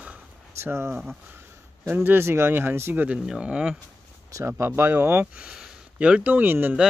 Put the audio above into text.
자, 현재 시간이 1시거든요. 자, 봐봐요. 열동이 있는데.